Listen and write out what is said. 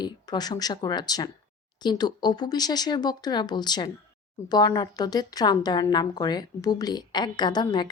প্রশংসা কুড়াচ্ছেন। কিন্তু অপু বিশ্বাসের ভক্তরা বলছেন, বন্যার্তদের ত্রাণ দেওয়ার নাম করে বুবলি এক গাদা।